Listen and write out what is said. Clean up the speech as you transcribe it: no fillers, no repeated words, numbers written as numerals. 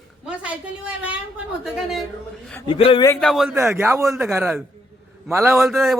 मग सायकलीवर व्यायाम पण होतं का नाही? इकडे वेगदा बोलत घ्या, बोलत घरात मला बोलत.